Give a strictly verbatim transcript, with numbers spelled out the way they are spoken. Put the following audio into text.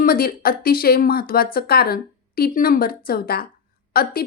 मधील अतिशय महत्त्वाचं कारण टीप नंबर चौदा, अति.